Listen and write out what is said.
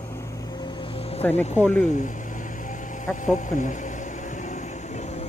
ใส่แมคโครรื้อผักตบขึ้นนะ